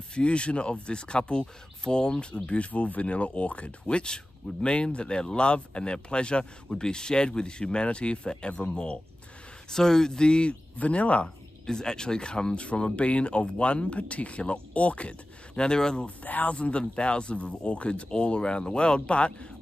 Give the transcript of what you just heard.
Fusion of this couple formed the beautiful vanilla orchid, which would mean that their love and their pleasure would be shared with humanity forevermore. So the vanilla is actually comes from a bean of one particular orchid. Now there are thousands and thousands of orchids all around the world, but